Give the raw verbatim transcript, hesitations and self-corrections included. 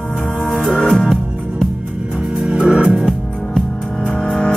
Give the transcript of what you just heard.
(no speech)